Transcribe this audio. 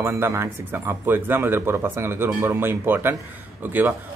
தான் maths exam. அப்போது exam எழுத போகிற பசங்களுக்கு ரொம்ப ரொம்ப இம்பார்ட்டன்ட், ஓகேவா?